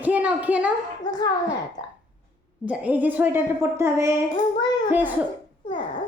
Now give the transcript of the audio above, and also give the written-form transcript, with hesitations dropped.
খেয়ে নাও, খেয়ে নাও। এই যে সোয়েটারটা পরতে হবে, ফ্রেশ।